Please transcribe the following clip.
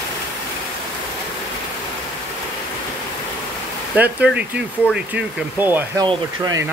That 3242 can pull a hell of a train.